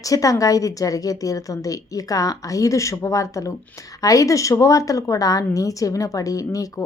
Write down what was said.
ఖచ్చితంగా ఇది జరిగే తీరుతుంది. ఇక 5 శుభవార్తలు, 5 శుభవార్తలు కూడా నీ చెవిన పడి నీకు.